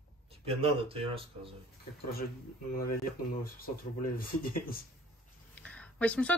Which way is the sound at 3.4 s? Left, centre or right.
Left.